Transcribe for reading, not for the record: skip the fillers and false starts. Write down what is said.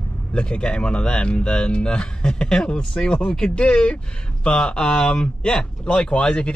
Look at getting one of them, then we'll see what we could do. But yeah, likewise, if you